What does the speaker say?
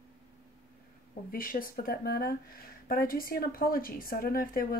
Or vicious for that matter. But I do see an apology, so I don't know if there